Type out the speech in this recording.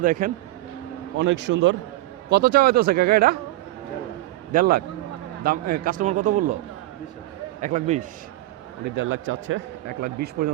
দেখেন অনেক সুন্দর। কত চাওয়া হইতেছে কাকা এটা? 1.5 লাখ। দাম কাস্টমার কত বললো? 1 লাখ 20। উনি 1.5 লাখ চাচ্ছে, 1 লাখ 20 পর্যন্ত।